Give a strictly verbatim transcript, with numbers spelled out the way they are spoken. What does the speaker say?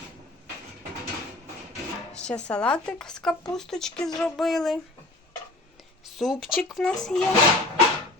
Ще салатик з капусточки зробили. Супчик в нас є.